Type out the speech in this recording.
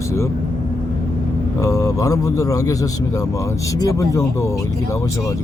많은 분들은 안 계셨습니다. 한 10여 분 정도 이렇게 남으셔가지고.